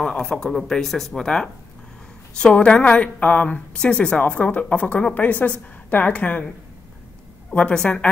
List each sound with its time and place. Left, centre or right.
0.0 s a woman's voice: centre
7.5 s speech: centre